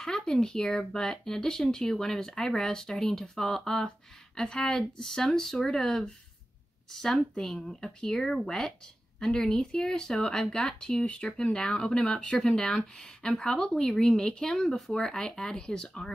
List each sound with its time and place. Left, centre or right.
0.0 s speech: centre